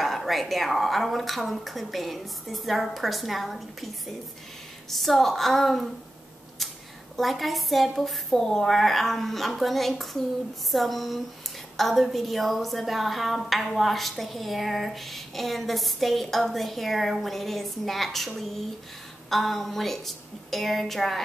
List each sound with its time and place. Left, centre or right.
0.0 s a woman's voice: centre
7.2 s a woman's voice: centre